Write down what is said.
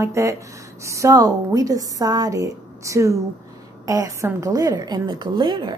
Like that. So we decided to add some glitter, and the glitter